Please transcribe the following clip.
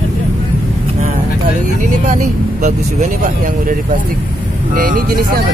Nah, kalau ini nih Pak nih, bagus juga nih Pak yang udah di plastik. Nah, ini jenisnya apa?